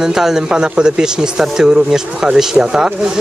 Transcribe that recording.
Kontynentalnym pana podopieczni startują również w Pucharze Świata.